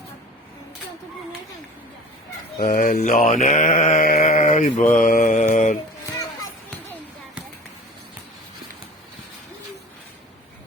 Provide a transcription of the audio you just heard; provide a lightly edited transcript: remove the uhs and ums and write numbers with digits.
Hello neighbor.